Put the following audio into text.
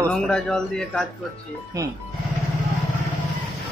নোংরা জল দিয়ে কাজ করছি। হুম।